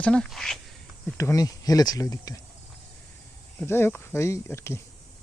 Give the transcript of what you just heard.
আছে না, একটুখানি হেলেছিল ওই দিকটায়। তো যাই হোক, এই আর কি।